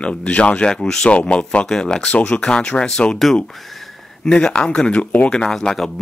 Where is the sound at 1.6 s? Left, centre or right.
Centre.